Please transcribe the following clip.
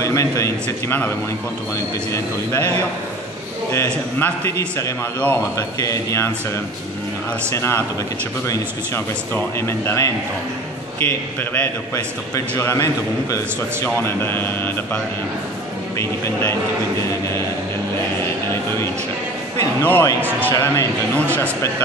Probabilmente in settimana avremo un incontro con il Presidente Oliverio. Martedì saremo a Roma perché dinanzi al Senato, perché c'è proprio in discussione questo emendamento che prevede questo peggioramento comunque della situazione per i dipendenti, quindi delle province. Quindi noi sinceramente non ci aspettavamo.